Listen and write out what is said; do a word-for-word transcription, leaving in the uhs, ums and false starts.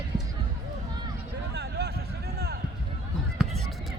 Молодець тут.